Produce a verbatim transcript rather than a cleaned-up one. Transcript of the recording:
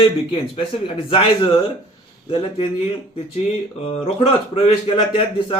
भिकेन specific आनी जाय जर जाल्यार तेणी तेची रोखडोच प्रवेश केला त्याच दिसा.